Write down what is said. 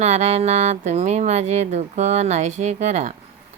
नारायणा, तुम्ही माझे दुःख नाहीसे करा.